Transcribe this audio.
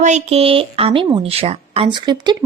সবাইকে, আমি মনীষা, আনস্ক্রিপ্টেড।